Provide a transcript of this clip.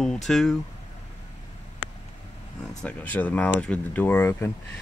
Cool too. That's not going to show the mileage with the door open.